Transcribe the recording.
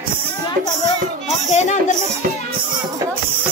गए ना अंदर में।